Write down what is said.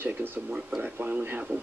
Taking some work, but I finally have them.